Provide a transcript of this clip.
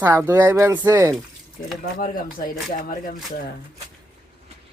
দুই বেনছেন। এটা বাবার গামছা, এটা কি আমার গামছা?